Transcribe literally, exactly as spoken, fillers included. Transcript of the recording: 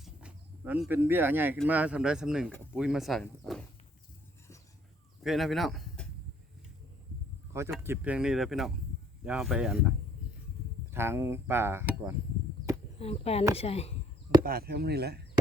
มันเป็นเบี้ยใหญ่ขึ้นมาทำได้สำหนึ่งกับปุ๋ยมาใส่ โอเคนะพี่น้อง ขอจบคลิปเพียงนี้เลยพี่น้องเดี๋ยวเอาไปอันนะ ทางป่าก่อน ทางป่านี่ใช่ ป่าแถวนี้แหละ